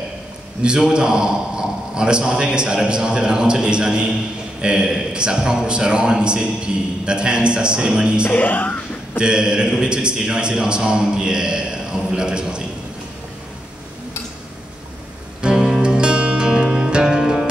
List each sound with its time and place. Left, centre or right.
0.7 s a man's voice: centre
8.3 s speech: left
9.2 s a man's voice: right
15.4 s music: centre